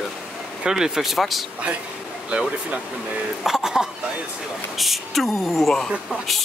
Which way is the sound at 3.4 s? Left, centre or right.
Centre.